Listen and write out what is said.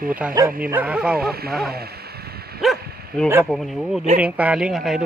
ดูทางเข้ามีหมาเฝ้าครับหมาเห่า ดูครับผมนี่โอ้ดูเลี้ยงปลาเลี้ยงอะไรด้วย